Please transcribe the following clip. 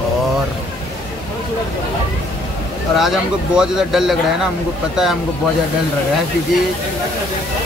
और आज हमको बहुत ज़्यादा डर लग रहा है ना, हमको पता है हमको बहुत ज़्यादा डर लग रहा है क्योंकि।